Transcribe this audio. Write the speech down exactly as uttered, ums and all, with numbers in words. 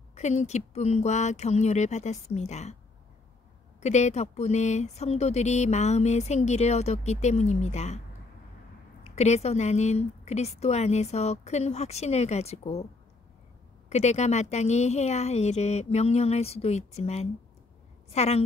큰 기쁨과 격려를 받았습니다. 그대 덕분에 성도들이 마음의 생기를 얻었기 때문입니다. 그래서 나는 그리스도 안에서 큰 확신을 가지고 그대가 마땅히 해야 할 일을 명령할 수도 있지만 사랑